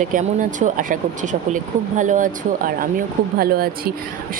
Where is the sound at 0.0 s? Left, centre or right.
Right.